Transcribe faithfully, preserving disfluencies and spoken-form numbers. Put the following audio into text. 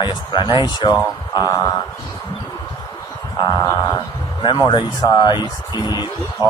Explanation and, and memorize it.